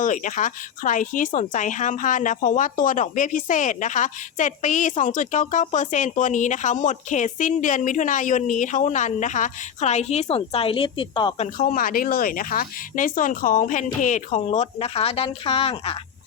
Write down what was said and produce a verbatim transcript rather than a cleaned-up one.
เลยนะคะ ใครที่สนใจห้ามพลาดนะ เพราะว่าตัวดอกเบี้ยพิเศษนะคะ เจ็ด ปี สองจุดเก้าเก้าเปอร์เซ็นต์ตัวนี้นะคะ หมดเขตสิ้นเดือนมิถุนายนนี้เท่านั้นนะคะ ใครที่สนใจรีบติดต่อกันเข้ามาได้เลยนะคะ ในส่วนของแผ่นเพจของรถนะคะ ด้านข้างอ่ะ